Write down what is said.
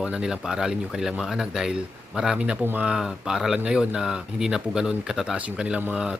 Na nilang paaralin yung kanilang mga anak dahil marami na pong mga paaralan ngayon na hindi na po ganun katataas yung kanilang mga